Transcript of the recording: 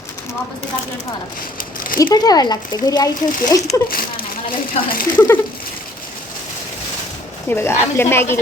वापस ते आपल्याला ठेवावं लागतं. इथं ठेवायला लागते, घरी आई ठेवते. नाही, मला घरी ठेवावं लागतं. हे बघा, आपल्या मॅगी.